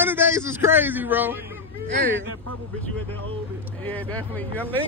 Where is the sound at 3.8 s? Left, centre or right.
Centre.